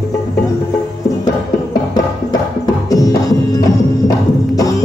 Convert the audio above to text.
(no speech)